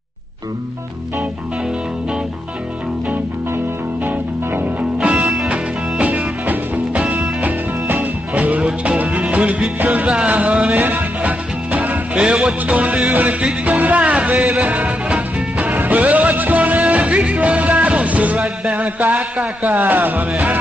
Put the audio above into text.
Well, what you gonna do when the creek runs dry, honey? Yeah, what you gonna do when the creek runs dry, baby? Well, what you gonna do when the creek runs dry? Gonna sit right down and cry, cry, cry, honey.